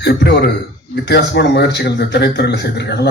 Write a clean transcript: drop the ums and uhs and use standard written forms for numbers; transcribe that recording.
எப்படி ஒரு வித்தியாசமான முயற்சிகள் இந்த திரைத்துறையில் செய்திருக்காங்களோ.